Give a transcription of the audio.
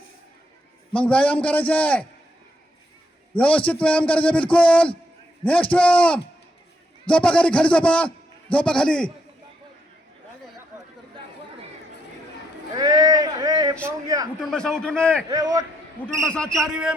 मग व्यायाम करायचा आहे, व्यवस्थित व्यायाम करायचा बिलकुल. नेक्स्ट व्यायाम, झोपा खाली, खाली झोपा, झोपा खाली. उठून बसा, उठून नाही, उठून बसा. चारी व्यायाम.